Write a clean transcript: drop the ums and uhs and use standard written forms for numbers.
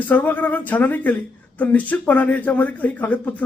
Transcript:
सर्व छाननी केली तर निश्चितपणाने याच्यामध्ये काही कागदपत्र.